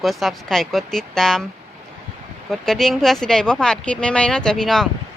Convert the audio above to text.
กด Subscribe กดติดตาม กดกระดิ่งเพื่อสิได้บ่พลาดคลิปใหม่ๆเนาะจ้ะพี่น้อง